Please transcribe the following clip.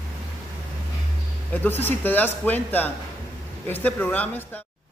Entonces, si te das cuenta, este programa está...